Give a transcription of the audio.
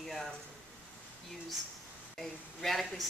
use a radically